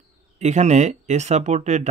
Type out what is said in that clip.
এখানে এ সাপোর্টের।